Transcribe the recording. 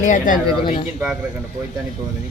தான் இருக்குது. இன்ஜின் பார்க்குறக்கு போய் தான் இப்போ வந்து.